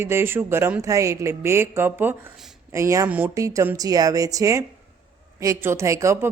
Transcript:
દઈશું. ગરમ થાય એટલે 2 કપ અહીંયા મોટી ચમચી આવે છે, 1/4 કપ.